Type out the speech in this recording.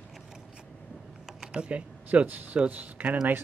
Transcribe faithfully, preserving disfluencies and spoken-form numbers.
Okay, so it's so it's kind of nice.